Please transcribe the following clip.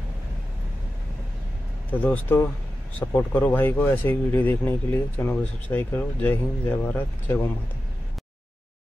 तो दोस्तों सपोर्ट करो भाई को, ऐसे ही वीडियो देखने के लिए चैनल को सब्सक्राइब करो। जय हिंद, जय भारत, जय गौ माता।